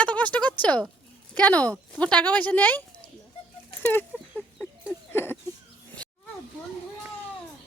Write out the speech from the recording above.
এত কষ্ট করছো কেন? তোমার টাকা পয়সা নেই? বন্ধুরা।